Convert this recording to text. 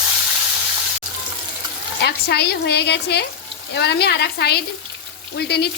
এক সাইড হয়ে গেছে, এবার আমি আর এক সাইড উল্টে নিচ্ছি।